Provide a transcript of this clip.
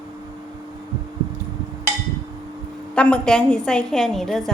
ตำบักแตงสิใส่แค่นี้เด้อจ้ะ